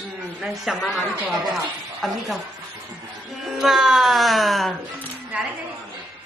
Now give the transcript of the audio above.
来想妈妈一口好不好？啊，一口。嗯啊。来。